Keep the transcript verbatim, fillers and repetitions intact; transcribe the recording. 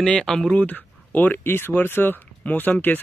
अमरूद और इस वर्ष मौसम कैसा।